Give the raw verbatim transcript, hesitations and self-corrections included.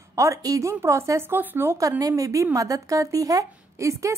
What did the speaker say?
और ageing process को slow करने में भी मदद करती है। इसके।